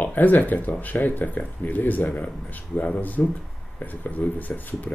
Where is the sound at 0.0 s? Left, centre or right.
Left.